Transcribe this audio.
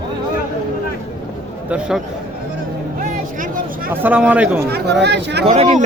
দর্শক আসসালামু আলাইকুম। কটা কিনলেন?